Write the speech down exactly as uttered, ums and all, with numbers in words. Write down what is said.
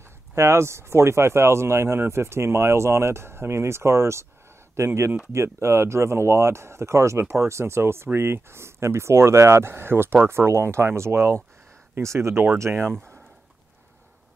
Has forty-five thousand nine hundred fifteen miles on it. I mean, these cars didn't get, get uh, driven a lot. The car's been parked since oh three, and before that, it was parked for a long time as well. You can see the door jamb.